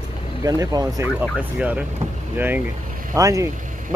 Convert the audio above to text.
गंदे पाँव से ही वापस घर जाएंगे। हाँ जी।